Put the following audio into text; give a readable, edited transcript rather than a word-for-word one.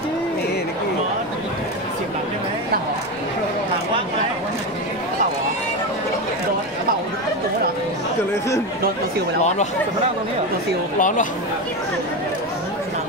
นี่นิกกี้ เสียงดังได้ไหม ถามว่าไหม เป่าเหรอ โดนเป่าโดนเหรอ เกิดอะไรขึ้น โดนตัวซิลไปแล้ว ร้อนวะ ตัวซิล ร้อนวะ